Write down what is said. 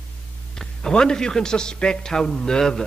I wonder if you can suspect how nervous.